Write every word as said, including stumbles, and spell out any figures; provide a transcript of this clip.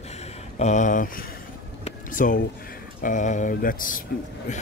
Uh, so uh, that's.